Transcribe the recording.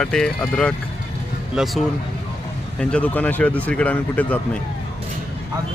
बटाटे, अद्रक, लसूण यांच्या दुकानाशिवाय दुसरीकडे आम्ही कुठेच जात नाही.